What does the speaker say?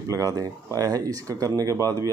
लगा दें। पाया है। इसका करने के बाद भी।